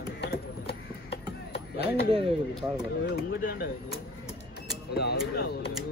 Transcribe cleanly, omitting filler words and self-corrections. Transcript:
என்கிட்ட எங்க இருக்குது பாருங்க. உங்ககிட்ட தான்டா. இது.